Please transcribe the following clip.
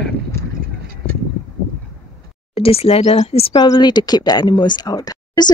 This ladder is probably to keep the animals out. This